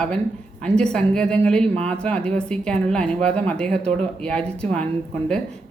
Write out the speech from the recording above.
അവൻ 5 സങ്കേതങ്ങളിൽ മാത്രം അധിവസിക്കാനുള്ള അനുവാദം അദ്ദേഹത്തോട് യാചിച്ചു വാങ്ങിക്കൊണ്ട്.